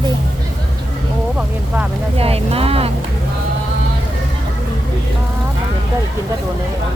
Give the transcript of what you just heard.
โอ้บักเอ็นฟ้ามัน ใหญ่มาก เห็นก็กินก็โดนเลย.